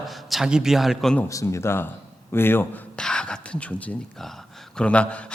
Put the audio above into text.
자기 비하할 건 없습니다. 왜요? 다 같은 존재니까. 그러나